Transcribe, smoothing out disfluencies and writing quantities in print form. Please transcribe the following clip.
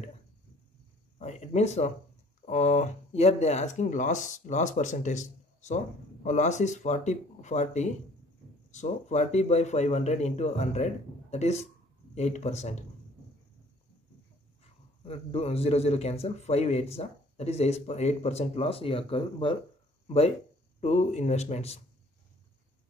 It means here they are asking loss percentage. So loss is 40, 40. So 40 by 500 into 100, that is 8%. 0 0 cancel, 5 8, that is 8% loss occur by two investments.